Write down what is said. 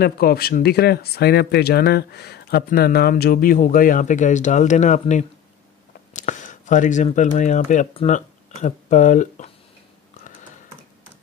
Up का option दिख रहा है, साइन अप पे जाना है, अपना नाम जो भी होगा यहाँ पे गाइस डाल देना आपने। फॉर एग्जांपल मैं यहाँ पे अपना एप्पल।